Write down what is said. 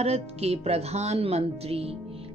भारत के प्रधानमंत्री।